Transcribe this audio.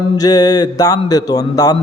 जे दान देतो आणि दान.